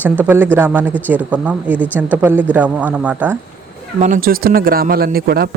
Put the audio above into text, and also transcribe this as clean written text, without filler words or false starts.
చింతపల్లి గ్రామానికి చేరుకున్నాం. ఇది చింతపల్లి గ్రామం అన్నమాట. మనం చూస్తున్న గ్రామాలన్నీ కూడా.